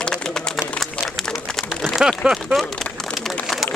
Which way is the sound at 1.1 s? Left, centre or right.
Centre.